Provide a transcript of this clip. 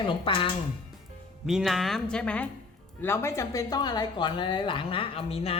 ขนมปัง มีน้ำใช่ไหม เราไม่จำเป็นต้องอะไรก่อนอะไรหลังนะ เอามีน้